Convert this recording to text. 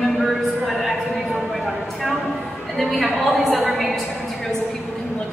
Members, what activities were going on in town. And then we have all these other manuscript materials that people can look